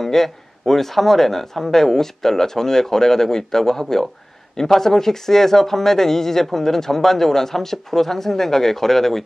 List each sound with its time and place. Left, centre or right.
0.0 s speech: centre